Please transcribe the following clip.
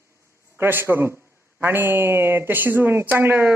Crush करून आणि ते शिजवून चांगलं.